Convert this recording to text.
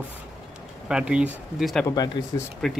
Batteries, this type of batteries is pretty